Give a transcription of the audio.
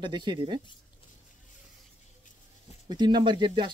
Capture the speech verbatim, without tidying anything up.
দেখিয়ে দিবে। ওই তিন নাম্বার গেট দিয়ে।